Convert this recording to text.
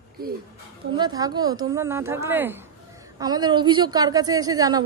তোমরা থাকো, তোমরা না থাকলে আমাদের অভিযোগ কার কাছে এসে জানাবো?